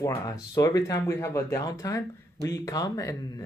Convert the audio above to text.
For us. So every time we have a downtime, we come and